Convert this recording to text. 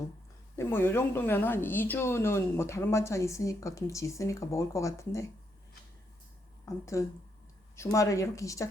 근데 뭐 요 정도면 한 2주는 뭐 다른 반찬 있으니까 김치 있으니까 먹을 것 같은데, 아무튼 주말을 이렇게 시작.